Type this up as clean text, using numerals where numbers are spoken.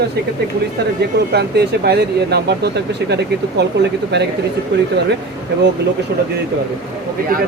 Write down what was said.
সেক্ষেত্রে গুলিস্তানের যে কোনো প্রান্তে এসে বাইরের নাম্বার দেওয়া থাকবে, সেখানে কিন্তু কল করলে কিন্তু বাইরে কিন্তু রিসিভ করে দিতে পারবে এবং লোকেশনটা দিয়ে দিতে পারবে। ওকে, ঠিক আছে।